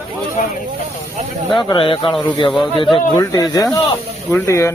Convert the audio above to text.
નકરા 91 રૂપિયા ભાવ થયો છે. ગુલટી છે, ગુલટી.